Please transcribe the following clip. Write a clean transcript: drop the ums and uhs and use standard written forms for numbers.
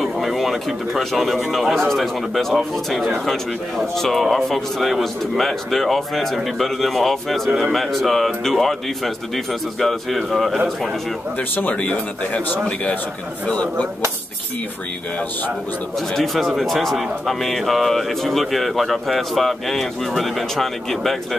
I mean, we want to keep the pressure on them. We know NC State's one of the best offensive teams in the country. So our focus today was to match their offense and be better than them on offense, and then do our defense, the defense that's got us here at this point this year. They're similar to you in that they have so many guys who can fill it. What was the key for you guys? What was the plan? Just defensive intensity. I mean, if you look at like our past 5 games, we've really been trying to get back to that.